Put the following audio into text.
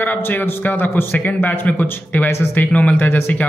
अगर आप चाहिएगा तो उसके बाद आपको सेकंड बैच में कुछ डिवाइसेस देखने को मिलता है, जैसे कि।